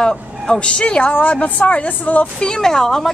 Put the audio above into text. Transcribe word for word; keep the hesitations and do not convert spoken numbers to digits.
Oh, she. Oh, I'm sorry. This is a little female. Oh my.